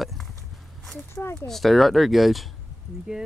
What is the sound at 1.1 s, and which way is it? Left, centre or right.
Speech, left.